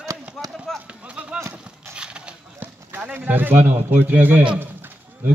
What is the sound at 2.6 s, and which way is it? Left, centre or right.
Speech, right.